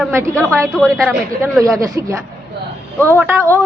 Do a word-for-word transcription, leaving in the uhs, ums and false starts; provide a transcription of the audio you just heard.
Medical করাইতে করে তারা মেডিকেল লইয়া গেছে গিয়া। ও ওটা ও।